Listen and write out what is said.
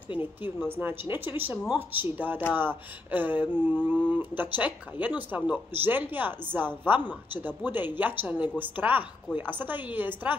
Definitivno, znači, neće više moći da čeka. Jednostavno, želja za vama će da bude jača nego strah koji, a sada je strah.